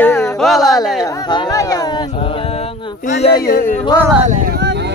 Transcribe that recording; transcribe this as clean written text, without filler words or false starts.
Iye.